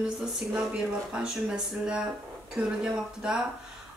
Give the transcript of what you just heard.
سىگنال بېرىۋاتقان شۇ مەسىلىلەر كۆرۈلگەن ۋاقتىدا.